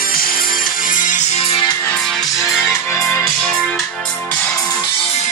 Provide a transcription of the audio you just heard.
(no speech)